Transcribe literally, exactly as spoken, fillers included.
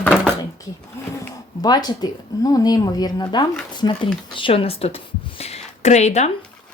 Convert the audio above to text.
Маленький. Бачите, ну, неймовірно, да? Смотри, що у нас тут? Крейда.